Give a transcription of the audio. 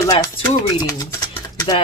Last two readings that